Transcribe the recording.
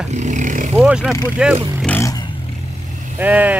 Hoje nós podemos.